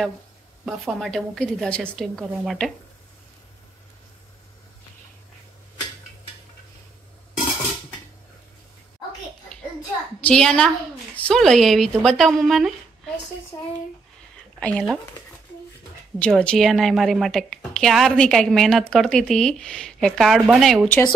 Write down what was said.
બાફવા માટે મૂકી દીધા છે, સ્ટીમ કરવા માટે. જીયાના, શું લઈ આવી તું? બતાવ મમ્માને. અહીંયા લાવ. જો, જીયાનાએ મારી માટે ક્યારની કાંઈક મહેનત કરતી હતી કે કાર્ડ બનાવ્યું છે.